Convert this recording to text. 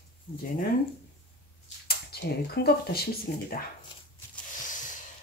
이제는 제일 큰 거부터 심습니다.